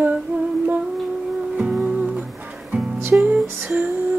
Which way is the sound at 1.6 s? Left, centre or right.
Centre.